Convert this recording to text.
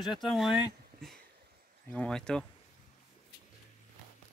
Ya estamos, ¿eh? Como esto.